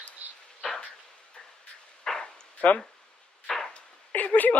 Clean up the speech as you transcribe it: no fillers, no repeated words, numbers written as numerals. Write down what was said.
Come. Everybody.